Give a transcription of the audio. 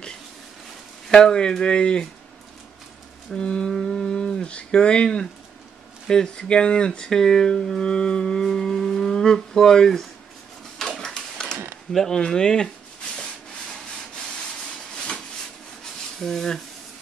LED screen. It's going to replace that one there.